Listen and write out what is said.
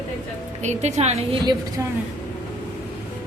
इथे छान आहे, ही लिफ्ट छान आहे.